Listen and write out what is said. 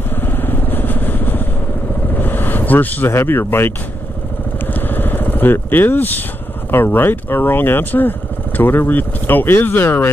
Versus a heavier bike. There is a right or wrong answer to whatever you... Oh, is there a right